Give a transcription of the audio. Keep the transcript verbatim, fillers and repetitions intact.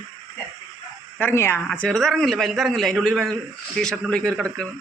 ഇറങ്ങിയാ? ആ ചെറുതിറങ്ങില്ല, വലുതിറങ്ങില്ല. അതിന്റെ ഉള്ളിൽ ടീഷർട്ടിന്റെ ഉള്ളിൽ കയറി കിടക്കും.